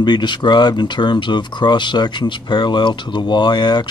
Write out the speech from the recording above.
Be described in terms of cross sections parallel to the y-axis.